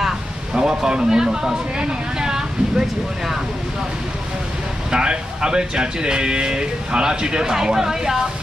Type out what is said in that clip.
来，我包两份落大。来，啊，欲食这个卡啦鸡腿堡我来。